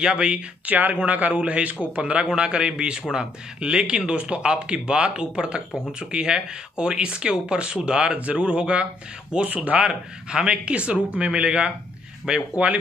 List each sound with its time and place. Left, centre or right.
0.0 s speech: centre
0.7 s a man's voice: right; by 12.4 s centre